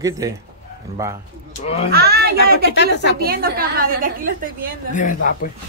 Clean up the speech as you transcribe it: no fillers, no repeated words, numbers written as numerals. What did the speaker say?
Quite. Va. Ah, ya desde aquí lo estoy viendo, cama, desde aquí lo estoy viendo. De verdad, pues.